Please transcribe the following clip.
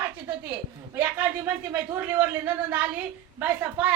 होती. एखादी म्हणते, बाई थोरली वरली ननंद आली बायसा पाय.